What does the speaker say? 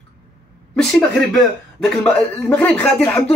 ماشي مغرب داك المغرب غادي الحمد.